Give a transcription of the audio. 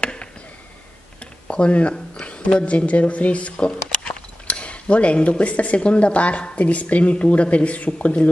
con lo zenzero fresco. Volendo, questa seconda parte di spremitura per il succo dello